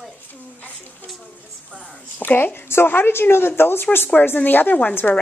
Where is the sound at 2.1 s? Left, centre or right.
Left.